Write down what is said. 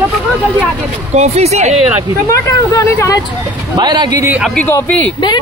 Coffee से। राखी टमाटर उगाने जाना है। बाय राखी जी, आपकी कॉफी।